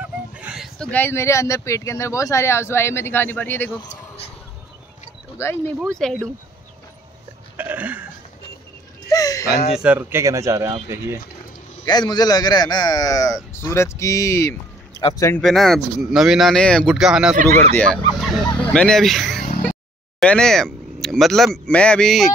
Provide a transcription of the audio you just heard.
तो गाइस मेरे अंदर पेट के अंदर बहुत सारे आंसू आए, मैं दिखा नहीं पा रही है, देखो। तो गाइस मैं बहुत सैड हूँ। हाँ जी सर, क्या कहना चाह रहे हैं आप, कहिए। गाइस मुझे लग रहा है ना सूरज की एब्सेंट पे ना नवीना ने गुटखा खाना शुरू कर दिया है। मैंने अभी, मैंने मतलब मैं अभी।